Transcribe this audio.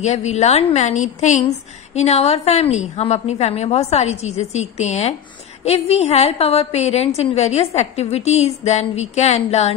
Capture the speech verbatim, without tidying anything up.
We learn many things in our family. हम अपनी family में बहुत सारी चीजें सीखते हैं। If we help our parents in various activities, then we can learn.